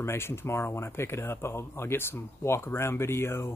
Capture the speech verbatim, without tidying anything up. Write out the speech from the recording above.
Information tomorrow when I pick it up. I'll, I'll get some walk around video.